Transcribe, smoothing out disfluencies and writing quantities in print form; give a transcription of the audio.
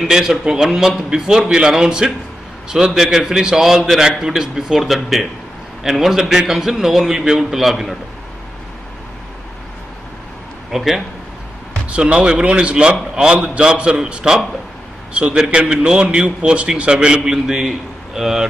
Days or 1 month before we'll announce it, so that they can finish all their activities before that day. And once the day comes in, no one will be able to log in at all. Okay. So now everyone is logged, all the jobs are stopped. So there can be no new postings available in the